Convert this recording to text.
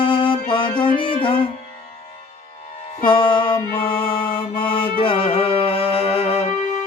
പ ധ നി ധ പ മ മ ഗ.